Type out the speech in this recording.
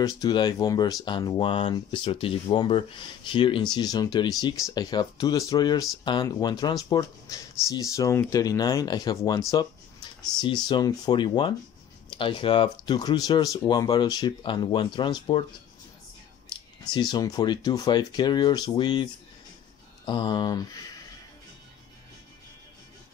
2 dive bombers and 1 strategic bomber. Here in season 36 I have 2 destroyers and 1 transport. Season 39 I have 1 sub. Season 41 I have 2 cruisers, 1 battleship and 1 transport. Season 42, 5 carriers with